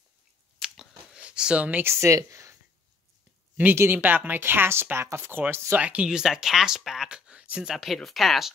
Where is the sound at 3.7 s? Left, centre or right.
Right.